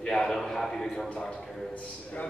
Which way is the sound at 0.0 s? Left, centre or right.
Centre.